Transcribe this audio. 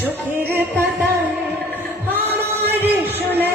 চোখের পাতায় আমার।